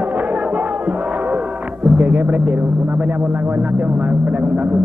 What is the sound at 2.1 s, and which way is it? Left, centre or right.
Speech, centre.